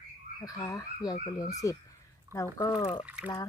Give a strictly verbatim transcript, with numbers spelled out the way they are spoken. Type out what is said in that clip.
นะคะ ใหญ่กว่าเหรียญสิบ เราก็ล้าง